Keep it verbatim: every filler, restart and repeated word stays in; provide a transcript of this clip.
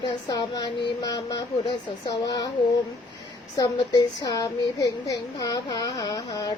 ธัสสะมานีมามาพุทธัสสะสวาโหม สัมปติชามีเพ่งเพ่งพาพาหาหา